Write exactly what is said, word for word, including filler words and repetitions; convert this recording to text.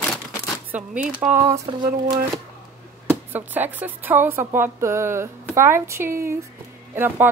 Some meatballs for the little one. Some Texas toast. I bought the five cheese and I bought